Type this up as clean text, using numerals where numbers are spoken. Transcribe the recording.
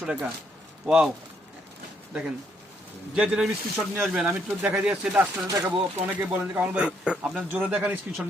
টাকা। ওয়াও, দেখেন, যে যেটা স্ক্রিনশট নিয়ে আসবেন, আমি একটু দেখা দিয়ে সেটা আস্তে আস্তে দেখাবো। আপনি অনেকে বলেন যে কামাল ভাই, আপনার জোরে দেখান, স্ক্রিনশট।